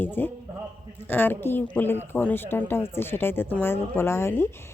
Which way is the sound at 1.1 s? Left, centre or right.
Left.